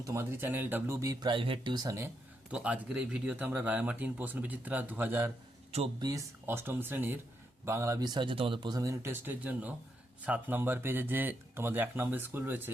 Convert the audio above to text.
তোমাদের channel WB private টিউশনে। তো আজকের এই ভিডিওতে আমরা রায়মার্টিন প্রশ্ন বিচিত্রা 2024 অষ্টম শ্রেণীর বাংলা বিষয়ে যে তোমাদের প্রথম ইউনিট টেস্টের জন্য 7 নম্বর পেজে যে তোমাদের 1 নম্বর স্কুল রয়েছে।